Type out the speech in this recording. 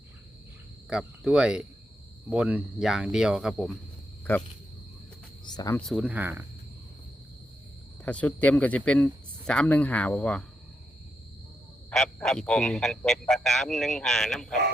กลับด้วยบนอย่างเดียวครับผมครับ305ถ้าชุดเต็มก็จะเป็น315บ่พ่อ ครับครับผม อีกคู่ มันเป็นประ315น้ำครับ